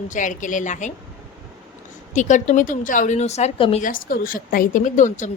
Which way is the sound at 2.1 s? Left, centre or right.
Left.